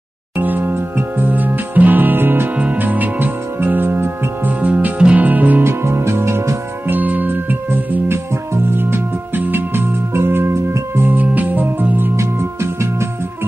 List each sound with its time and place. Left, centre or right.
0.4 s music: right
2.5 s music: right
5.6 s music: right
6.9 s music: right
11.1 s music: right
12.2 s music: right